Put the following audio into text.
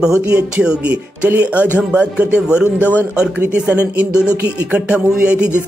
बहुत ही अच्छे होगी। चलिए आज हम बात करते हैं वरुण धवन और कृति सनन, इन दोनों की इकट्ठा मूवी आई थी।